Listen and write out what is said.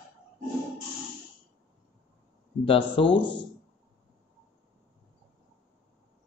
The source.